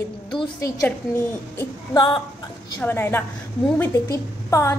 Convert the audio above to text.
दूसरी चटनी इतना अच्छा बनाया ना, मुंह में देखते पानी।